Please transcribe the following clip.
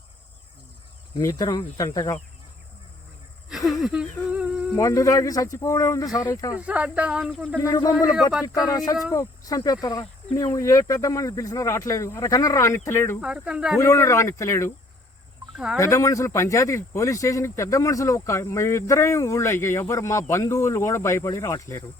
మీ ఇద్దరం ఇంతంతగా మందు తాగి చచ్చిపోవడే ఉంది సార్. ఇక సద్దాం అనుకుంటున్నాం మీరు మమ్మల్ని బతికిస్తారా, చంపేస్తారా? మేము ఏ పెద్ద మనిషి పిలిచినా రావట్లేదు. అరకన్నా రానిత్తలేడు, అరకన్నా కూలోళ్ళు రానిత్తలేడు. పెద్ద మనుషులు పంచాయతీ పోలీస్ స్టేషన్కి పెద్ద మనుషులు ఒక్క మేమిద్దరే ఊళ్ళో, ఇక ఎవరు మా బంధువులు కూడా భయపడి రావట్లేరు.